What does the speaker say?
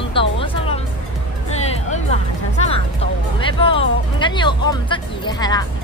道，我心諗我以為行長沙灣道咩？不過唔緊要，我唔質疑嘅係啦。